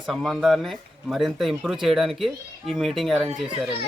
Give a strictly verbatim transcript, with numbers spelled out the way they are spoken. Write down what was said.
సంబంధాన్ని మరింత ఇంప్రూవ్ చేయడానికి ఈ మీటింగ్ అరేంజ్ చేశారండి.